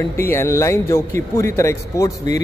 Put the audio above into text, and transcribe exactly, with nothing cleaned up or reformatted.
N line, जो कि पूरी तरह एक स्पोर्ट्स वेरिएंट।